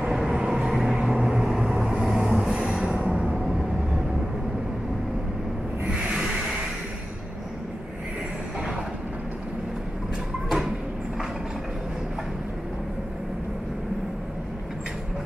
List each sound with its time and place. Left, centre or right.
0.0 s vehicle: centre
2.6 s music: centre
5.9 s a sound: centre